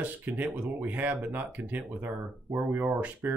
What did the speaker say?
Content with what we have, but not content with where we are spiritually.